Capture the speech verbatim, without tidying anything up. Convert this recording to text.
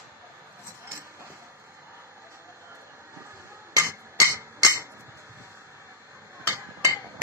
(no speech)